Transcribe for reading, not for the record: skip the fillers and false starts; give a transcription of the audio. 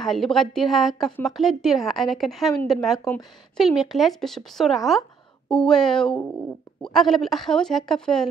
اللي بغات ديرها هكا في مقلة ديرها، أنا كنحاول ندير معكم في المقلاة باش بسرعة، وأغلب الأخوات هكا في.